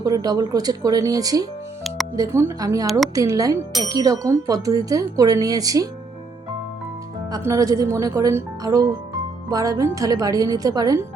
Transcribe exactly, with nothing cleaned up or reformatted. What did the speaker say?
করে double crochet করে নিয়েছি। দেখুন, আমি আরও তিন লাইন একই রকম পদ্ধতিতে করে নিয়েছি। আপনারা যদি মনে করেন আরও বাড়াবেন, তাহলে বাড়িয়ে নিতে পারেন।